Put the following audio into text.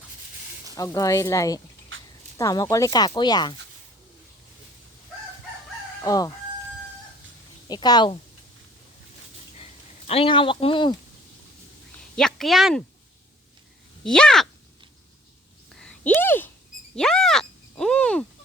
Agay lay. Tama ko lika, kuya. Oh. Ikaw. Ano yung hawak mo? Yak yan. Yak! Ih! Yak!